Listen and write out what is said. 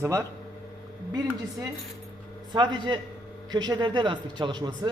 Var. Birincisi sadece köşelerde lastik çalışması.